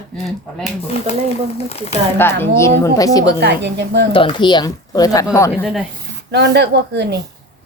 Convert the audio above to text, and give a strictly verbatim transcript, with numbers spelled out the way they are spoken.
อืมตอนแรก ตอนแรกเบิ่งมันสิตาย อากาศเย็นๆพุ่นไปสิเบิ่ง อากาศเย็นจังเบิ่ง ตอนเที่ยงโทรทัศน์ฮ้อน เฮ็ดได้ นอนเด้อว่าคืนนี่